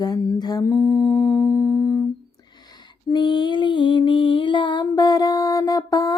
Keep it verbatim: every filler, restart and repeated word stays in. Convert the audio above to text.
గంధము. నీలి నీలాంబరాన.